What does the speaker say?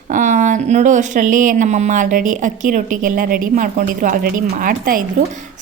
ನೋಡೋ ಅಷ್ಟರಲ್ಲಿ ನಮ್ಮಮ್ಮ ಆಲ್ರೆಡಿ ಅಕ್ಕಿ ರೊಟ್ಟಿಗೆಲ್ಲ ರೆಡಿ ಮಾಡ್ಕೊಂಡಿದ್ರು, ಆಲ್ರೆಡಿ ಮಾಡ್ತಾಯಿದ್ರು.